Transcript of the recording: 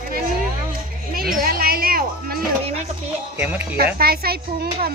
มันไม่เหลืออะไรแล้ว มันเหลือไหมกะปิ แกงมะเขือ ตับไตไส้พุงก็